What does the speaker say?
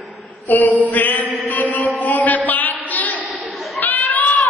U ventu no cume parti?